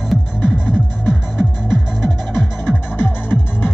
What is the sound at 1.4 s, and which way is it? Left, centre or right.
Music, centre.